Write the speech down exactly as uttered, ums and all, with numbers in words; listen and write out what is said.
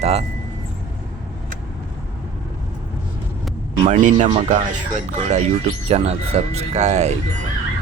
ಮಣ್ಣಿನ ಮಗ Ashwath Gowda YouTube channel subscribe.